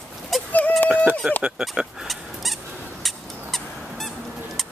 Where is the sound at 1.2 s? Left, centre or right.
Centre.